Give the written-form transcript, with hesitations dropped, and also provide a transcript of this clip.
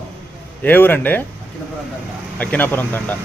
ఏ ఊరండి? అక్కినాపురం తండ.